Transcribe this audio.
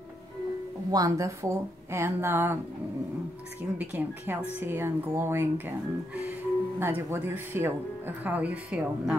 Wonderful, and skin became healthy and glowing. And Nadia, what do you feel? How you feel now?